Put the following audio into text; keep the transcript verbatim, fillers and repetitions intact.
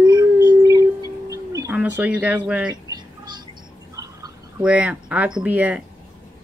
I'm gonna show you guys where, where I could be at.